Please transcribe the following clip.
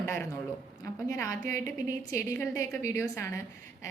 ഉണ്ടായിരുന്നുള്ളൂ. അപ്പം ഞാൻ ആദ്യമായിട്ട് പിന്നെ ഈ ചെടികളുടെയൊക്കെ വീഡിയോസാണ്.